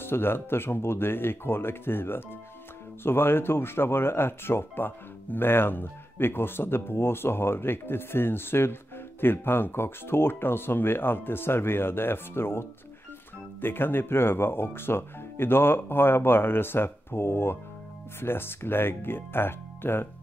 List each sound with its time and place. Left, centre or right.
0.0 s speech: left